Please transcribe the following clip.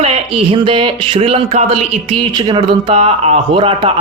ಈ ಹಿಂದೆ ಶ್ರೀಲಂಕಾದಲ್ಲಿ ಇತ್ತೀಚೆಗೆ ನಡೆದಂತ ಆ ಹೋರಾಟ.